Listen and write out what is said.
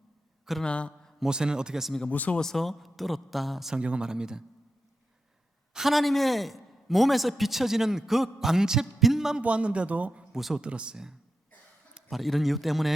그러나 모세는 어떻게 했습니까? 무서워서 떨었다 성경은 말합니다. 하나님의 몸에서 비춰지는 그 광채 빛만 보았는데도 무서워 떨었어요. 바로 이런 이유 때문에.